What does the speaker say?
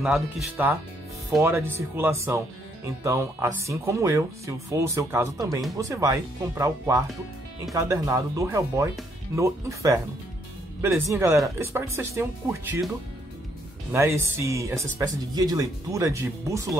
Que está fora de circulação. Então, assim como eu, se for o seu caso também, você vai comprar o quarto encadernado do Hellboy no Inferno. Belezinha, galera? Eu espero que vocês tenham curtido, né, essa espécie de guia de leitura, de bússola.